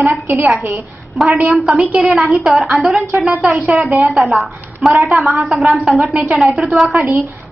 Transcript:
तैनात केली आहे. भारनियम कमी केले नाही तर आंदोलन छेडण्याचा इशारा देण्यात आला. मराठा महासंग्राम संघटनेच्या नेतृत्वाखाली.